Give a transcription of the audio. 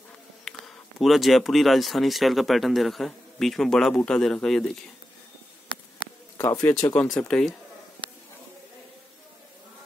पूरा जयपुरी राजस्थानी स्टाइल का पैटर्न दे रखा है, बीच में बड़ा बूटा दे रखा है। ये देखिए काफ़ी अच्छा कॉन्सेप्ट है ये।